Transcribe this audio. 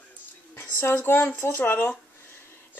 So I was going full throttle.